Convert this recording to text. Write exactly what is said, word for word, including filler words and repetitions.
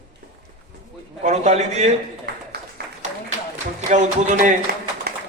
করতালি দিয়ে পত্রিকা উদ্বোধনে।